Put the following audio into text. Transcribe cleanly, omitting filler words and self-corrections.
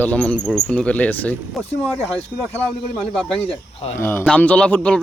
অলপমান বৰষুণো পেলাই আছে। পশ্চিম গুৱাহাটী হাইস্কুলৰ খেলা বুলি ক'লে মানুহ বাট ভাঙি যায়। নামজলা ফুটবল।